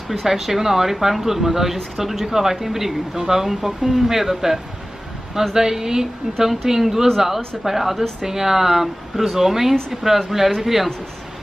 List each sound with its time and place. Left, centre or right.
0.1 s speech: centre